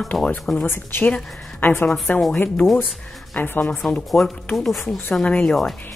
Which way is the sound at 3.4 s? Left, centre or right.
Left.